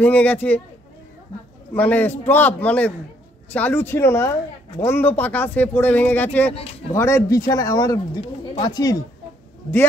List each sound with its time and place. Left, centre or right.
0.0 s speech: centre
1.7 s speech: centre
6.5 s speech: left
7.0 s speech: centre